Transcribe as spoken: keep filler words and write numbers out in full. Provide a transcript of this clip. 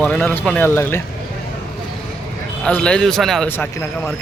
Foreigners पण यायला लागले. आज लय दिवसाने आलो साकीनाका मार्केट.